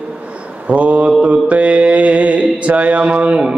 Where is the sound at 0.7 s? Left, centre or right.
Right.